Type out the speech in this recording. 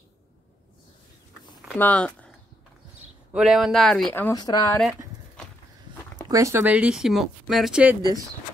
Ma volevo andarvi a mostrare questo bellissimo Mercedes.